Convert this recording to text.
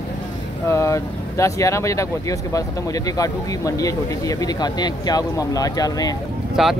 10-11 बजे तक होती है, उसके बाद ख़त्म हो जाती है। काटू की मंडी है छोटी सी, अभी दिखाते हैं क्या कोई मामला चल रहे हैं। साथ।